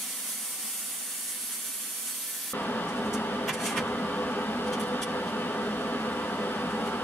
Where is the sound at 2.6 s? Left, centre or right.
Left.